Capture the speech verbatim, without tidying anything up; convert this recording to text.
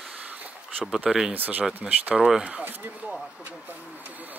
Чтобы батареи не сажать. Значит, второе.